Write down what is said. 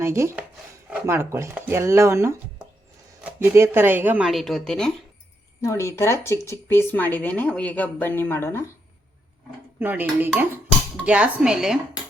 ಚೆನ್ನಾಗಿ ಮಾಡ್ಕೊಳ್ಳಿ. ಎಲ್ಲವನ್ನು ಇದೇ ಥರ ಈಗ ಮಾಡಿಟ್ಕೋತೀನಿ. ನೋಡಿ, ಈ ಥರ ಚಿಕ್ಕ ಚಿಕ್ಕ ಪೀಸ್ ಮಾಡಿದ್ದೇನೆ. ಈಗ ಬನ್ನಿ ಮಾಡೋಣ. ನೋಡಿ, ಇಲ್ಲಿಗ ಗ್ಯಾಸ್ ಮೇಲೆ.